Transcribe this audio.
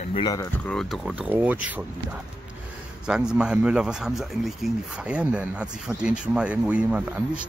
Herr Müller, der droht schon wieder. Sagen Sie mal, Herr Müller, was haben Sie eigentlich gegen die Feiernden? Hat sich von denen schon mal irgendwo jemand angesteckt?